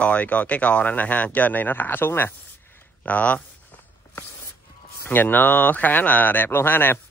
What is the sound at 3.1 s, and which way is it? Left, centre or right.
Speech, left.